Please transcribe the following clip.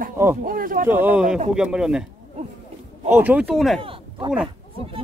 고기 한 마리 왔네. 저기 또 오네. 또 오네.